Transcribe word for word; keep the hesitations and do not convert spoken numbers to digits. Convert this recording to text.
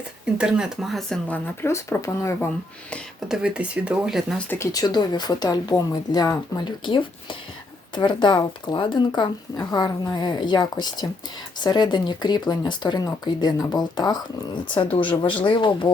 Інтернет-магазин Лана Плюс пропонує вам подивитись відеогляд на ось такі чудові фотоальбоми для малюків. Тверда обкладинка гарної якості. Всередині кріплення сторінок йде на болтах. Це дуже важливо, бо